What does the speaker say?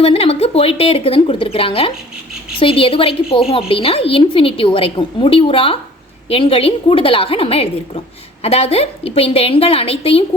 வந்து நமக்கு போயிட்டே இருக்குதுன்னு கொடுத்துருக்குறாங்க. ஸோ இது எது வரைக்கும் போகும் அப்படின்னா இன்ஃபினிட்டிவ் வரைக்கும், முடிவுறா எண்களின் கூடுதலாக நம்ம எழுதியிருக்கிறோம். அதாவது இப்போ இந்த எண்கள் அனைத்தையும்